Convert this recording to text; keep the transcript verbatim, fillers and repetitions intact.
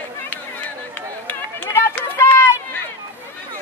Get it out to the side.